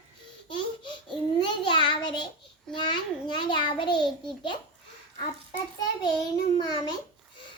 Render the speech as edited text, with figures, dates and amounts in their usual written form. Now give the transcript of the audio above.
ഇന്ന് രാവിലെ ഞാൻ രാവിലെ ഏറ്റിട്ട് അപ്പത്തെ വേണുമാമൻ.